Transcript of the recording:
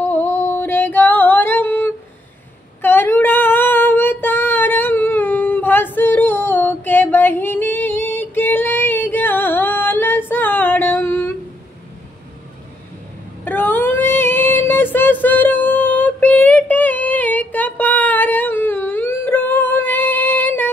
कर्पूरगौरं करुणावतारं भसुरु के बहिनी के लई गाल साड़म। रोवे न ससुरो पीटे कपारम, रोवे न।